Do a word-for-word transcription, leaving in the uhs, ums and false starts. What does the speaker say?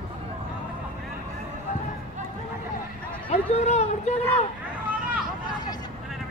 അടിച്ചോടാ അടിച്ചോടാ.